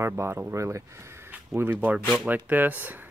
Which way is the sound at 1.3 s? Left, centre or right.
Right.